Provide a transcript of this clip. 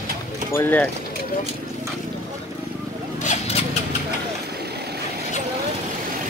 Блять.